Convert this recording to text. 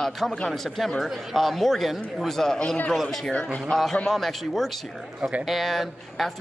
Comic-Con in September, Morgan, who was a little girl that was here, her mom actually works here. Okay. And after